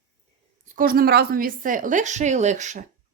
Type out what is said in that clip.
З кожним разом їй все легше і легше.